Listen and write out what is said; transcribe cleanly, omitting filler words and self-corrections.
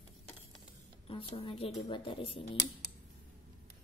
Langsung aja dibuat dari sini.